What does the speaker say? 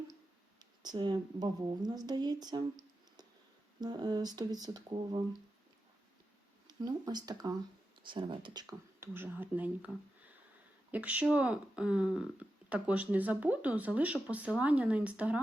Це бавовна, здається, 100%. Ну, ось така серветочка, дуже гарненька. Якщо також не забуду, залишу посилання на інстаграм.